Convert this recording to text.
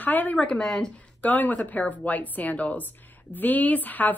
Highly recommend going with a pair of white sandals. These have